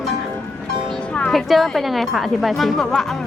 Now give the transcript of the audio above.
มีชา Texture เป็นยังไงคะ อธิบายสิ มันแบบว่าอร่อย